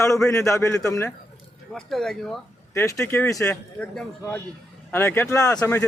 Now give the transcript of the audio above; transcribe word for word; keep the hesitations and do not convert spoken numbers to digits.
કાળુભાઈની દાબેલી તમને? મસ્ત લાગ્યું હો. ટેસ્ટી કેવી છે? એકદમ સ્વાદિષ્ટ. અને કેટલા સમયથી?